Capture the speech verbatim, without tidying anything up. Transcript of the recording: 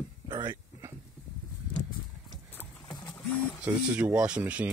All right. So this is your washing machine.